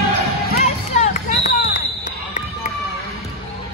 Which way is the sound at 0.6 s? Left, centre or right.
Left.